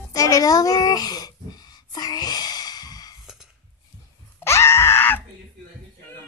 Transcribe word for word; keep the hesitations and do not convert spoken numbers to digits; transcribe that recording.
Start it over. Sorry. Ah!